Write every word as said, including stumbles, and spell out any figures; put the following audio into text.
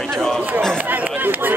Great job.